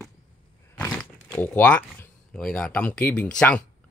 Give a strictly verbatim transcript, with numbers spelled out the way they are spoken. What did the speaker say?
Ổ khóa, rồi là trăm ký bình xăng.